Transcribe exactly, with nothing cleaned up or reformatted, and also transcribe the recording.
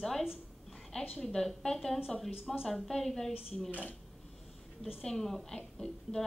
Results, actually the patterns of response are very, very similar. The same, uh, the